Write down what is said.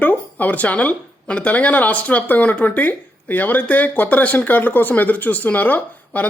To our channel. మన తెలంగాణ రాష్ట్ర వ్యాప్తంగా ఉన్నటువంటి ఎవరైతే కొత్త రేషన్ కార్డుల కోసం ఎదురు చూస్తున్నారో వారు.